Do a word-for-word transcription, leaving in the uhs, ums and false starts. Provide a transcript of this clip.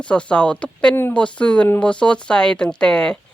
เศร้าๆ เป็นบ่ชื่นบ่สดใสตั้งแต่